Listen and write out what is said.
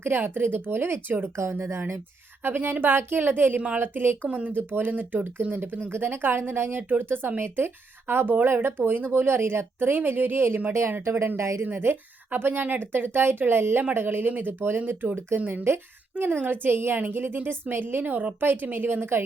രാത്രി ഇതുപോലെ വെച്ച് കൊടുക്കാവുന്നതാണ്. അപ്പോൾ ഞാൻ ബാക്കിയുള്ളത് എലിമാളത്തിലേക്കും ഒന്ന് ഇതുപോലെ ഒന്ന് ഇട്ട് കൊടുക്കുന്നുണ്ട്. ഇപ്പോൾ നിങ്ങൾക്ക് തന്നെ കാണുന്നുണ്ടാവും, ഞാൻ ഇട്ട് കൊടുത്ത സമയത്ത് ആ ബോൾ എവിടെ പോയെന്ന് പോലും അറിയില്ല. അത്രയും വലിയൊരു എലിമടയാണ് കേട്ടോ ഇവിടെ ഉണ്ടായിരുന്നത്. അപ്പോൾ ഞാൻ അടുത്തടുത്തായിട്ടുള്ള എല്ലാ മടകളിലും ഇതുപോലെ ഒന്ന് ഇട്ട് കൊടുക്കുന്നുണ്ട്. ഇങ്ങനെ നിങ്ങൾ ചെയ്യുകയാണെങ്കിൽ ഇതിന്റെ സ്മെല്ലിന് ഉറപ്പായിട്ടും എലി വന്ന്